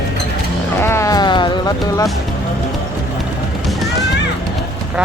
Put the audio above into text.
ดูรถดูรถ